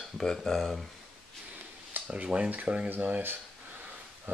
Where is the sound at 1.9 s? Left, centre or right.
Right.